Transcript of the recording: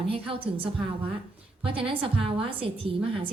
ให้เข้าถึงสภาวะ เพราะฉะนั้นสภาวะเศรษฐีมหา